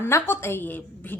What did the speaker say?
এই।